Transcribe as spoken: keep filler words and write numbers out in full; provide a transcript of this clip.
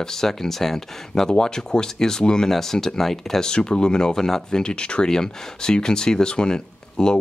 Seconds hand. Now the watch, of course, is luminescent at night. It has Super-LumiNova, not vintage tritium, so you can see this one in low